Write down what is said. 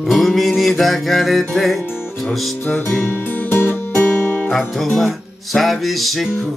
海に抱かれて年取り、あとは寂しく。